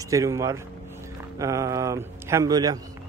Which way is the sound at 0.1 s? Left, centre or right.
Centre.